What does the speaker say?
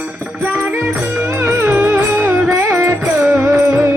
Janaki भेटे.